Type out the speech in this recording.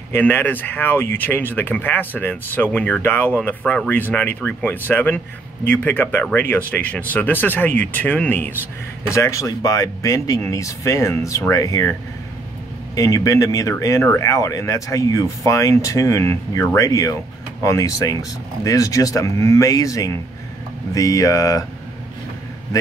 And that is how you change the capacitance. So when your dial on the front reads 93.7, you pick up that radio station. So this is how you tune these, is actually by bending these fins right here. And you bend them either in or out, and that's how you fine tune your radio on these things. It is just amazing the